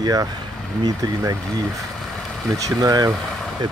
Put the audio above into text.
Я, Дмитрий Нагиев, начинаю.